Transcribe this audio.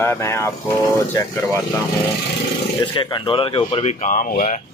मैं आपको चेक करवाता हूँ, इसके कंट्रोलर के ऊपर भी काम हुआ है।